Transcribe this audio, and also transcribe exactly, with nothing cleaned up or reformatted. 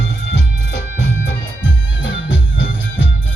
(no speech)